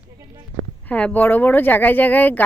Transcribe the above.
হ্যাঁ, বড় বড় জায়গায় জায়গায়।